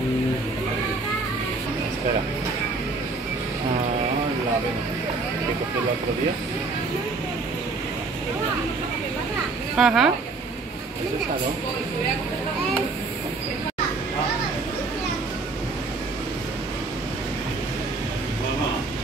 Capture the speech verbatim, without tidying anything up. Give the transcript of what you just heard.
Espera. Ah, la avena que cogí el otro día. Ajá. Es esta, ¿no?